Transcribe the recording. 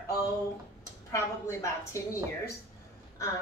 Oh, probably about 10 years.